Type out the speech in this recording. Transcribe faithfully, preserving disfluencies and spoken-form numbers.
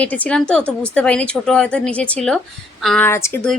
কেটেছিলাম তো তো বুঝতে পারিনি, ছোটো হয়তো নিচে ছিল। আর আজকে দই।